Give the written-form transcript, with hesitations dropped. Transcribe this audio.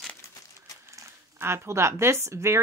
I pulled out this very